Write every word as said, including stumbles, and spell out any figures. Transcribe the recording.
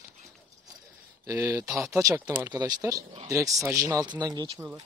Ee, tahta çaktım arkadaşlar. Direkt sacın altından geçmiyorlar.